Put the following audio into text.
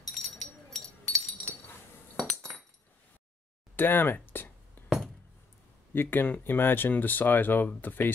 Damn it! You can imagine the size of the face.